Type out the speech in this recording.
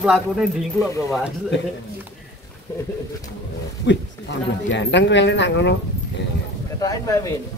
Mlakune ndingkluk kok, Mas. Wih, tambah ganteng kowe nak ngono. Ketakin Mbak Min.